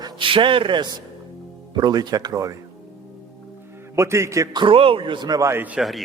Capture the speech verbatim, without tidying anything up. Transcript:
Через пролиття крові. Бо тільки кров'ю змивається гріх.